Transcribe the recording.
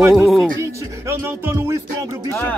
Faz o seguinte, eu não tô no escombro, bicho.